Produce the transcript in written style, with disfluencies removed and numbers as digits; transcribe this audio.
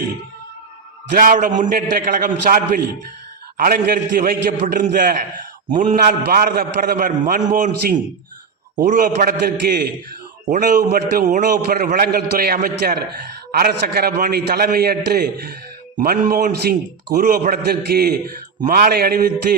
திராவிட முன்னேற்ற கழகம் சார்பில் அலங்கரித்து வைக்கப்பட்டிருந்த முன்னாள் பாரத பிரதமர் மன்மோகன் சிங் உருவப்படத்திற்கு உணவு மற்றும் உணவுப் பொருள் வழங்கல் துறை அமைச்சர் அரசக்கரபாணி தலைமையேற்று மன்மோகன் சிங் உருவப்படத்திற்கு மாலை அணிவித்து.